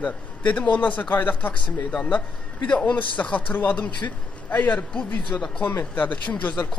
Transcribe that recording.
Dedim ondansa qayıdaq taksi meydanına. Bir də onu sizə xatırladım ki, əgər bu videoda kommentlərdə kim gözəl.